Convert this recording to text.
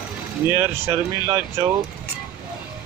Near Sharmila Chowk.